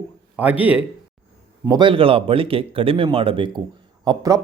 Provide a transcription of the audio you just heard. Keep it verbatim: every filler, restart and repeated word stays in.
ಹಾಗೆಯೇ ಮೊಬೈಲ್ಗಳ ಬಳಕೆ ಕಡಿಮೆ ಮಾಡಬೇಕು. ಅಪ್ರಾಪ್ತ.